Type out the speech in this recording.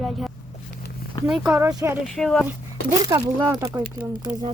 Ну і, короче, я решила. Дырка була такою пленкою.